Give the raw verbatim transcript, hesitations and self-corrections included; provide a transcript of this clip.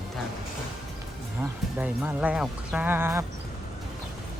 ทาง ฮะได้มาแล้วครับ